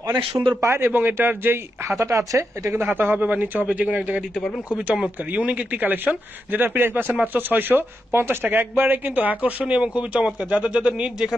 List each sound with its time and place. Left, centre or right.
0.0 s speech: right
0.7 s speech: right
3.0 s speech: right